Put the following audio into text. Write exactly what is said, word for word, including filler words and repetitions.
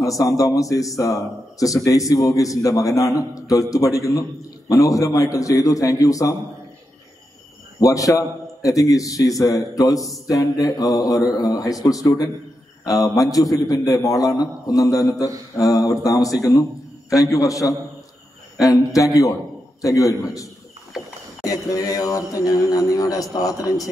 Sam Thomas is Sister Daisy വോഗീസിന്റെ മകനാണ്, twelfth പഠിക്കുന്നു. മനോഹരമായിട്ടത് ചെയ്തു. Thank you, Sam. Varsha, I think is she's a twelfth standard or high school student. Manju ഫിലിപ്പിന്റെ മോളാണ്, കുന്നന്താനത്ത് അവർ താമസിക്കുന്നു. Thank you, Varsha, and thank you all. Thank you very much. കൃപയോർത്ത് ഞങ്ങൾ നന്ദിയോടെ സ്തോത്രം.